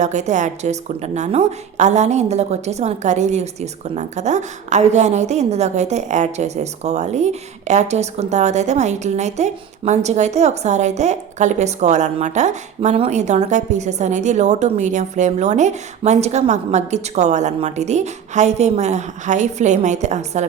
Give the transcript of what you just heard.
అయితే యాడ్ చేసుకుంటున్నాను. అలానే ఇందులోకి వచ్చేసి మనం కర్రీ లీవ్స్ తీసుకున్నాం కదా, అవి కానీ అయితే ఇందులోకి అయితే యాడ్ చేసేసుకోవాలి. యాడ్ చేసుకున్న తర్వాత అయితే మనం వీటిని అయితే మంచిగా అయితే ఒకసారి అయితే కలిపేసుకోవాలన్నమాట. మనము ఈ దొండకాయ పీసెస్ అనేది లో టు మీడియం ఫ్లేమ్లోనే మంచిగా మగ్గించుకోవాలన్నమాట. ఇది హై ఫ్లేమ్ అయితే అస్సలు.